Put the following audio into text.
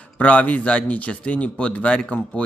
Правій задній частині по дверкам по.